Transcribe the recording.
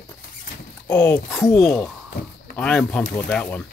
Oh, cool. I am pumped about that one.